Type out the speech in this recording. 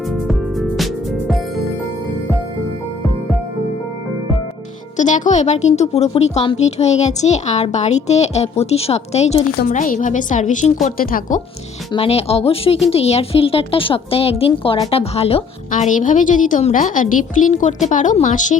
তো দেখো এবার কিন্তু পুরোপুরি কমপ্লিট হয়ে গেছে। আর বাড়িতে প্রতি সপ্তাহে যদি তোমরা এইভাবে সার্ভিসিং করতে থাকো, মানে অবশ্যই কিন্তু এয়ার ফিল্টারটা সপ্তাহে একদিন করাটা ভালো। আর এভাবে যদি তোমরা ডিপ ক্লিন করতে পারো, মাসে